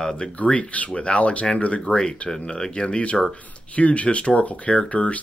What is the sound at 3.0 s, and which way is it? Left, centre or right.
Speech, left.